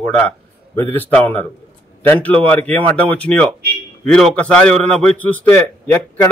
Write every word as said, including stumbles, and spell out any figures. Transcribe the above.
కూడా బెదిరిస్తా ఉన్నారు. టెంట్లు వారికి ఏం అడ్డం వచ్చినాయో వీరు ఒక్కసారి ఎవరైనా పోయి చూస్తే ఎక్కడ.